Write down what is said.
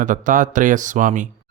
Dattatreya Swami.